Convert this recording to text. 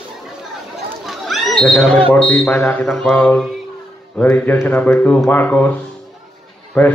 Jersey number 14, may nakitang foul. Wearing jersey number 2, Marcos. First.